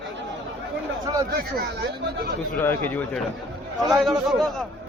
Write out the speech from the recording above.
200 টাকা কেজি বলছে এটা।